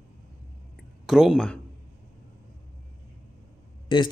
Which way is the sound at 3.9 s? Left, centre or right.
Left.